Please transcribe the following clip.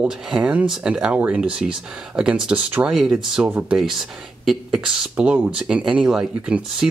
Hands and hour indices against a striated silver base. It explodes in any light. You can see.